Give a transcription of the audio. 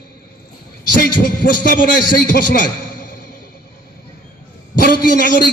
সেই প্রস্তাবনায়, সেই খসড়ায় ভারতীয় নাগরিক।